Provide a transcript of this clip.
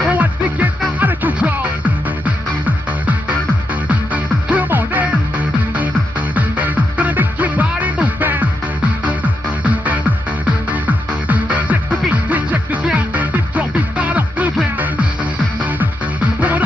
Once again, now out of control. Come on in. Gonna make your body move, man. Check the beat, check the sound. This drop beat right off the ground. Pump it.